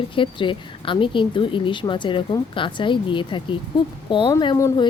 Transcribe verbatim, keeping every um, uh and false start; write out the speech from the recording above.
ক্ষেত্রে আমি কিন্তু ইলিশ মাছ এরকম কাঁচাই দিয়ে থাকি। খুব কম এমন হয়ে।